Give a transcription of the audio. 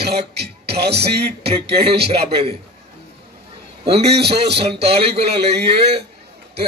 88 ठेके हे शराबे दे। 1947 कोला लेइयै ते